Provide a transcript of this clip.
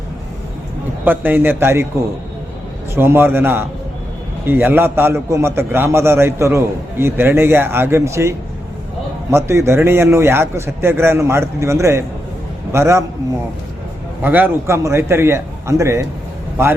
25ನೇ ತಾರೀಕು ಸೋಮವಾರ ದಿನ ಈ ಎಲ್ಲ ತಾಲೂಕು ಮತ್ತು ಗ್ರಾಮದ ರೈತರು ಈ ಧರಣಿಗೆ ಆಗಮಿಸಿ ಮತ್ತು ಈ ಧರಣಿಯನ್ನು ಯಾಕೆ ಸತ್ಯಾಗ್ರಹವನ್ನು ಮಾಡ್ತಿದ್ವಿ ಅಂದರೆ, ಬಗರ್ ಹುಕಂ ರೈತರಿಗೆ ಅಂದರೆ.